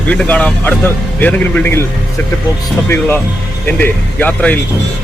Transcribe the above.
വീണ്ടും കാണാം അടുത്ത ഏതെങ്കിലും ബിൽഡിങ്ങിൽ സെറ്റപ്പ് ബോക്സ് തപ്പിയുള്ള എന്റെ യാത്രയിൽ.